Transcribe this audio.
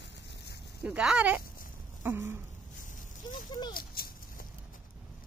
You got it. Give it to me.